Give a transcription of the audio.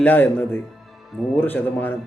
എന്നത് 100%